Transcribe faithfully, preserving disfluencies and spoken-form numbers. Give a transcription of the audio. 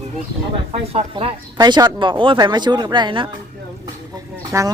เอาแบบไฟช็อตก็ได้ ไฟช็อตบอกโอ้ยไฟมาชุดกับได้เนาะ หลัง